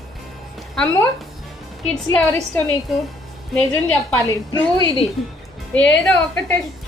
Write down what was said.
అమ్ము, కిడ్స్లో ఎవరిష్టం నీకు? నిజం చెప్పాలి, ట్రూ ఇది. ఏదో ఒకటే.